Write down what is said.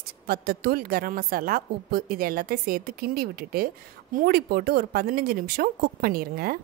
வத்தத்தூள், கரம் மசாலா, உப்பு இது எல்லாத்தையும் சேர்த்து கிண்டி விட்டுட்டு மூடி போட்டு ஒரு 15 நிமிஷம் குக் பண்ணிடுங்க.